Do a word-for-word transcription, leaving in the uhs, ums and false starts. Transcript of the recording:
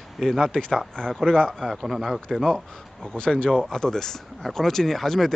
なってきた。これがこの長久手の古戦場跡です。この地に初めて。